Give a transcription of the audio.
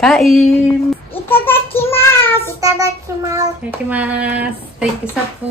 Kain! Itadakimasu! Itadakimasu! Itadakimasu! Thank you sa food.